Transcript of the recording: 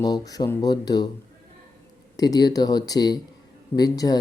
সম্বুদ্ধ। তৃতীয়ত হচ্ছে বিজ্জা।